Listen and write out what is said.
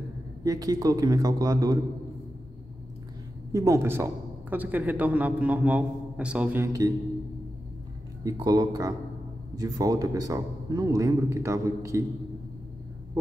E aqui coloquei minha calculadora. E bom, pessoal, caso eu queira retornar para o normal, é só vir aqui e colocar de volta, pessoal. Não lembro que estava aqui.